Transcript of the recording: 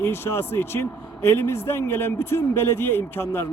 İnşası için elimizden gelen bütün belediye imkanlarını